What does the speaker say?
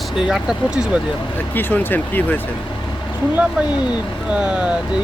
এই 8টা 25 বাজে এখন। কি শুনছেন, কি হয়েছে? শুনলাম এই যে।